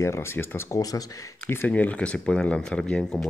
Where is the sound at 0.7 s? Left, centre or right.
Left.